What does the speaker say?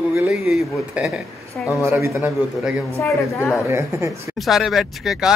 के लिए यही बहुत है, हमारा भी इतना भी हो रहा है कि हम खरीद के ला रहे हैं। सारे बैठ चुके कार।